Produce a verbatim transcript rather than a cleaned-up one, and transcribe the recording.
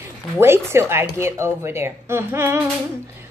Wait till I get over there. Mm-hmm.